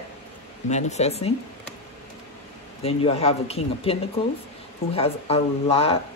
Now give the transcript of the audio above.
Manifesting. Then you'll have a King of Pentacles who has a lot